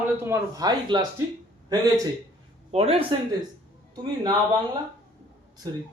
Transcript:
হলে তোমার ভাই গ্লাসটি ভেঙেছে। পরের সেন্টেন্স, তুমি না বাংলা, সরি।